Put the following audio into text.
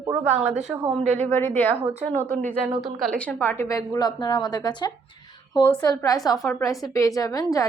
পুরো বাংলাদেশে home delivery দেওয়া হচ্ছে। নতুন ডিজাইন, নতুন কালেকশন পার্টি ব্যাগগুলো আপনারা আমাদের কাছে wholesale price, offer প্রাইসে পেয়ে যাবেন। যার